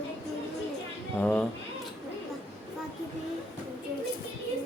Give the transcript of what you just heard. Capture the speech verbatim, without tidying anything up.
હા.